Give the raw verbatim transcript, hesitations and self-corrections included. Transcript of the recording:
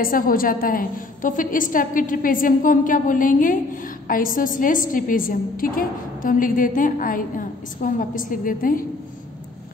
ऐसा हो जाता है। तो फिर इस टाइप के ट्रिपेजियम को हम क्या बोलेंगे, आइसोसेलेस ट्रिपेजियम, ठीक है। तो हम लिख देते हैं आई, इसको हम वापस लिख देते हैं।